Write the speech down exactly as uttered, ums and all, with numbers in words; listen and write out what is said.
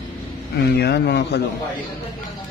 Ayan mga kalong.